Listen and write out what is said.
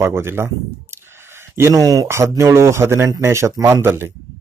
ತಪ್ಪಾಗೋದಿಲ್ಲ. ಏನು 17, 18ನೇ ಶತಮಾನದಲ್ಲಿ.